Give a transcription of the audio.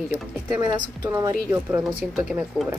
Este me da subtono amarillo, pero no siento que me cubra.